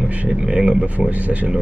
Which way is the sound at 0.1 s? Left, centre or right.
Right.